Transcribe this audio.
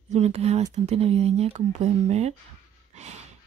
Es una caja bastante navideña, como pueden ver.